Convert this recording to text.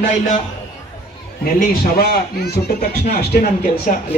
ಇಲ್ಲ ಇಲ್ಲ, ನೆಲ್ಲಿ ಶವ ನೀನ್ ಸುಟ್ಟ ತಕ್ಷಣ ಅಷ್ಟೇ ನನ್ನ ಕೆಲಸ.